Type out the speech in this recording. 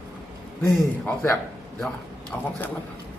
นี่ของแซ่บเดี๋ยวเอาของแซ่บก่อน